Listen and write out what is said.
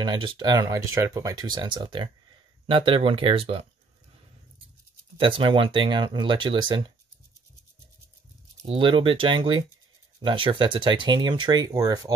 I don't know, I just try to put my 2 cents out there. Not that everyone cares, but that's my one thing. I'm gonna let you listen. Little bit jangly. I'm not sure if that's a titanium trait or if